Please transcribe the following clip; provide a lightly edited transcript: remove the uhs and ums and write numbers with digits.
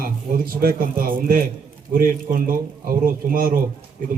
ಒದಗಿಸ್ಬೇಕಂತ ಒಂದೇ ಗುರಿ ಇಟ್ಕೊಂಡು ಅವರು ಸುಮಾರು ಇದು.